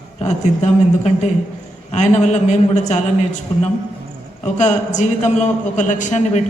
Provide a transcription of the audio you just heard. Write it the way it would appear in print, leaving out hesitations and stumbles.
ప్రార్థిద్దాం. ఎందుకంటే ఆయన వల్ల మేము కూడా చాలా నేర్చుకున్నాం. ఒక జీవితంలో ఒక లక్ష్యాన్ని పెట్టుకు.